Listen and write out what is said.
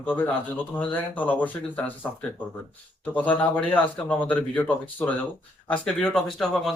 করবেন। আর যদি নতুন হয়ে থাকেন তাহলে অবশ্যই কিন্তু চ্যানেলটি সাবস্ক্রাইব করবেন। তো কথা না বাড়িয়ে আজকে আমরা আমাদের ভিডিও টপিকস চলে যাব। আজকে ভিডিও টপিকসটা হবে আমাদের।